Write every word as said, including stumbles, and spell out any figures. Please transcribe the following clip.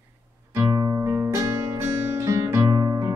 (no speech)